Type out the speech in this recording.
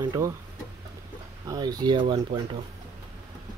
1.0, આ Zia 1.0.